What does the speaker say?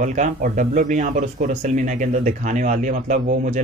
का, और WWE यहाँ पर उसको रेसलमेनिया के अंदर दिखाने वाली है। मतलब वो मुझे